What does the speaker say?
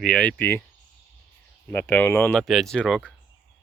VIP. Напевно, на 5 зірок.